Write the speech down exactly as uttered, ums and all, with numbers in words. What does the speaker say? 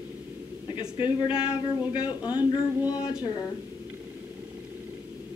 Like a scuba diver will go underwater.